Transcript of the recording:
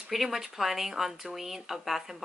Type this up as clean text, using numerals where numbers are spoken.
Pretty much planning on doing a Bath &